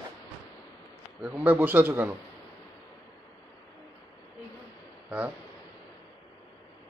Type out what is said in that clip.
এরকম ভাই বসে আছো কেন? হ্যাঁ।